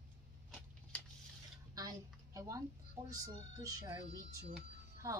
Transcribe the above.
And I want also to share with you how